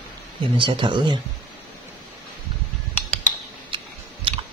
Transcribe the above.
Giờ mình sẽ thử nha.